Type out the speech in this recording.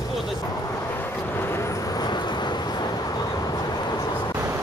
Года.